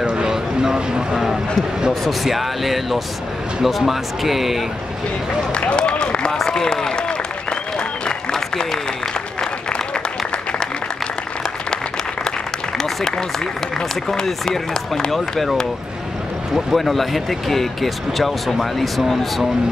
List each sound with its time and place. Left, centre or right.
0.0 s vehicle: right
2.0 s speech: centre
5.5 s a sound: left
8.0 s applause: centre
12.3 s applause: centre
13.7 s speech: centre
16.5 s speech: centre